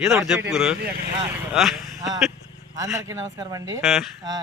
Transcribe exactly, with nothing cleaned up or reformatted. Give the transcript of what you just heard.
ఏదో ఒకటి చెప్పు గురు. ఆ, అందరికీ నమస్కారం అండి. ఆ,.